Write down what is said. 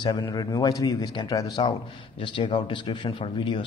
7 Redmi Y3, you guys can try this out. Just check out description for videos.